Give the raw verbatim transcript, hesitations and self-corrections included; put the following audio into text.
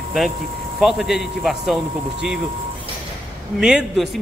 Tanque, falta de aditivação no combustível, medo, esse